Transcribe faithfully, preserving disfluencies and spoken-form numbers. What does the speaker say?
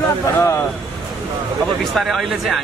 र अब बिस्तारै अहिले चाहिँ।